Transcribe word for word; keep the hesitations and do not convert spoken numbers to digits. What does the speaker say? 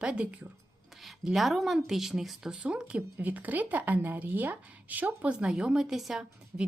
Педикюр. Для романтичних стосунків відкрита енергія, щоб познайомитися.